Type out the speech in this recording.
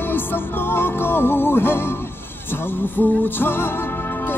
什麼高興？曾付出。